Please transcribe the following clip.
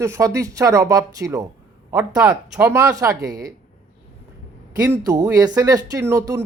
সদিচ্ছার অভাব ছিল। অর্থাৎ 6 মাস আগে কিন্তু এসএলএসটির নতুন।